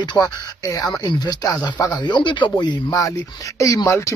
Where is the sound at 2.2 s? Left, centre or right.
Left.